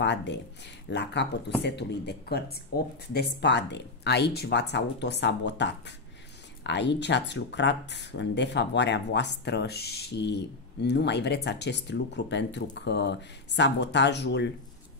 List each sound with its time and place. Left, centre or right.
0.0 s speech: left